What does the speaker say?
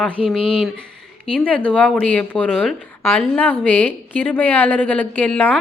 ராஹிமீன். இந்த துவாவுடைய பொருள், அல்லாஹ்வே கிருபையாளர்களுக்கெல்லாம்.